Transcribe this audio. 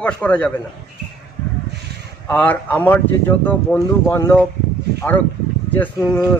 প্রকাশ করা যাবে না। আর আমার যে যত বন্ধু বান্ধব আরও যে।